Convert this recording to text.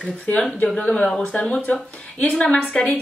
Descripción, yo creo que me va a gustar mucho. Y es una mascarilla.